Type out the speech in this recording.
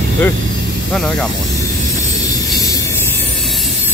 No, I got more.